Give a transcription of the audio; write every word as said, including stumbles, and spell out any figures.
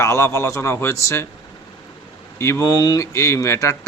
আলাপ আলোচনা হয়েছে এবং এই ম্যাটারটা।